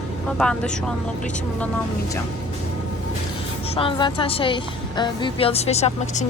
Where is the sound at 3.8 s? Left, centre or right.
Centre.